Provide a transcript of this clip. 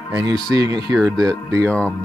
And you're seeing it here that the